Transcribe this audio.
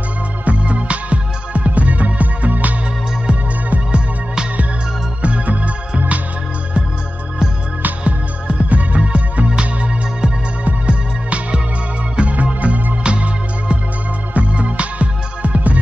(no speech)